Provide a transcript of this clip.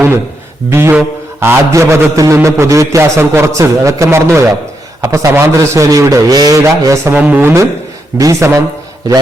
3. ബിയോ ആദ്യ പദത്തിൽ നിന്ന് പൊതുവ്യത്യാസം കുറച്ചത്, അതൊക്കെ മറന്നുപോയാ. അപ്പൊ സമാന്തര ശ്രേണിയുടെ എ ഏതാ? എ സമം 3, ബി സമം.